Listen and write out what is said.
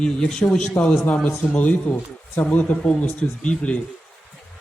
І якщо ви читали з нами цю молитву, ця молитва повністю з Біблії.